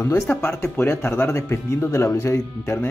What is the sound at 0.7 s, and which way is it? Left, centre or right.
Speech, left.